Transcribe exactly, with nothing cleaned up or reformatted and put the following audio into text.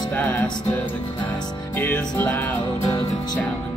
Faster, the class is louder, the challenge.